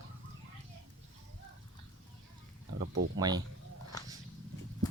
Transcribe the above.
แล้วก็ปลูกใหม่